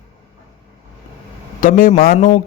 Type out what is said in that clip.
તમે માનો.